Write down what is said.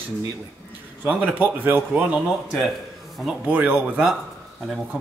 And neatly. So I'm going to pop the Velcro on. I'll not bore you all with that, and then we'll come.